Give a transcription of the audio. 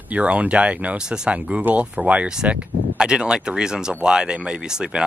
Your own diagnosis on Google for why you're sick. I didn't like the reasons of why they may be sleeping.